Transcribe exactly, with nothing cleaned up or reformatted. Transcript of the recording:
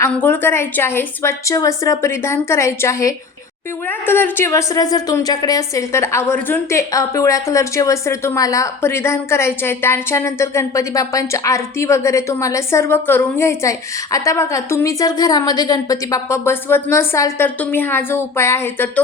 आंघोळ करायची आहे, स्वच्छ वस्त्र परिधान करायचे आहे. पिवळ्या कलरचे वस्त्र जर तुमच्याकडे असेल तर आवर्जून ते पिवळ्या कलरचे वस्त्र तुम्हाला परिधान करायचे आहे. त्याच्यानंतर गणपती बाप्पांची आरती वगैरे तुम्हाला सर्व करून घ्यायचं आहे. आता बघा, तुम्ही जर घरामध्ये गणपती बाप्पा बसवत नसाल तर तुम्ही हा जो उपाय आहे तर तो